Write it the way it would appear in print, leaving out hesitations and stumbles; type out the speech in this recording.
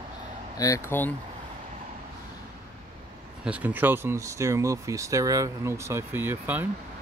Aircon. Has controls on the steering wheel for your stereo and also for your phone.